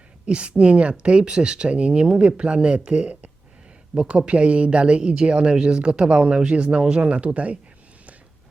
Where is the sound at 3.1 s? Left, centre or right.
Right.